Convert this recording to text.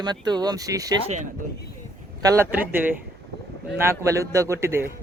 ಮತ್ತು ಓಂ ಶ್ರೀ ಶೇಷಯ್ಯನದು ಕಲ್ಲತ್ರ ಇದ್ದೇವೆ. ನಾಲ್ಕು ಬಲೆ ಉದ್ದ ಕೊಟ್ಟಿದ್ದೇವೆ.